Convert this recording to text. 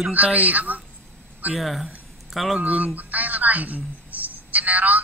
Guntai Lebih apa? Ya, kalau Guntai lebih general.